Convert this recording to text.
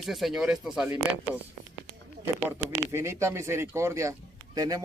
Señor, estos alimentos que por tu infinita misericordia tenemos.